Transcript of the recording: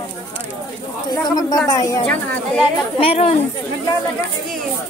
So, ito magbabayad. Meron. Naglalagas eh.